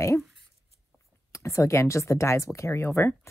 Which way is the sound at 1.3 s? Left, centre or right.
Left.